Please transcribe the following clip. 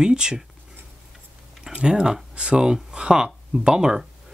Reach. Yeah, so, bummer.